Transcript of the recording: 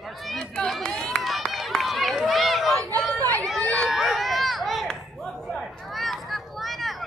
Let's go, Lynn.